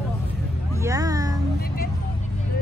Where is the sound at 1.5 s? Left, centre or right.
Left.